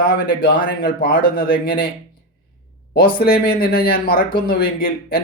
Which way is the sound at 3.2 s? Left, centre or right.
Left.